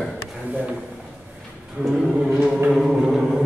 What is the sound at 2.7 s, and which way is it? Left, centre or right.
Speech, centre.